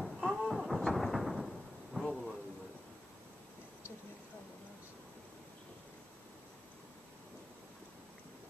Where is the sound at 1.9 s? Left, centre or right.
Centre.